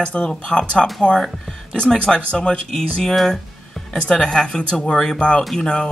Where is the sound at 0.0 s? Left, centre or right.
Left.